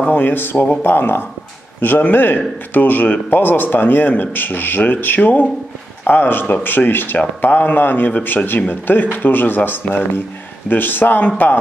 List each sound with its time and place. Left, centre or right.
0.0 s speech: left